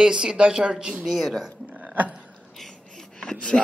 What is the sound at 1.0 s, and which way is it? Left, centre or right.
Speech, centre.